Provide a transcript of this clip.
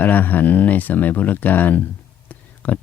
อรหันต์ในสมัยพุทธกาล ก็